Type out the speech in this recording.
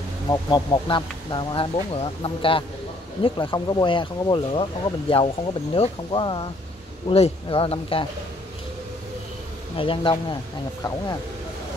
1115 là 24 ngựa 5K. Nhất là không có boe, không có bô lửa, không có bình dầu, không có bình nước, không có ly, gọi là 5K. Này Giang Đông nha, hàng nhập khẩu nha.